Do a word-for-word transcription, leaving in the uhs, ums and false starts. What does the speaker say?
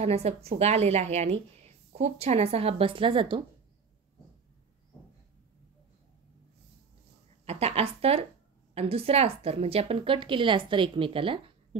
छान असा फुगा आलेला आहे आणि खूप छान असा हा बसला जातो. आता अस्तर आणि दुसरा अस्तर म्हणजे आपण कट केलेला अस्तर एकमेकाला.